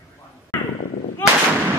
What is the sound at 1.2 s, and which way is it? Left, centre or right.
Artillery fire, left.